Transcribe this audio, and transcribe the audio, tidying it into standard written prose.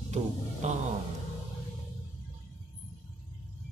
ถูกต้อง